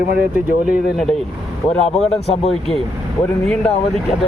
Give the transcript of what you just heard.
തിരുമഴയത്ത് ജോലി ചെയ്തതിനിടയിൽ ഒരു അപകടം സംഭവിക്കുകയും ഒരു നീണ്ട അവധിക്ക്.